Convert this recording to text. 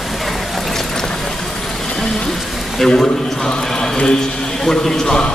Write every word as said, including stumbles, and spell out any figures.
A working trot now, please. Working trot.